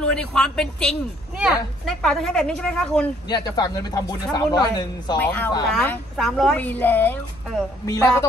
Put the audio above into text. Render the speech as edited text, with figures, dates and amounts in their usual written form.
รวยในความเป็นจริง เนี่ยในป่าต้องใช้แบบนี้ใช่ไหมคะคุณ เนี่ยจะฝากเงินไปทำบุญนะ ทำบุญหน่อย 300 1 2 ไม่เอา 3 300 มีแล้ว เออ มีแล้วก็ต้อง